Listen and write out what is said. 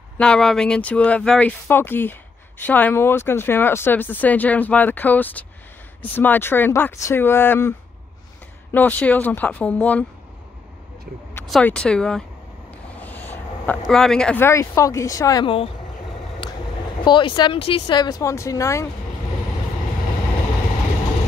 Now arriving into a very foggy Shiremoor. It's going to be out of service to St James by the coast. This is my train back to North Shields on platform 1. 2. Sorry, 2, right. Arriving at a very foggy Shiremoor. 4070, service 129.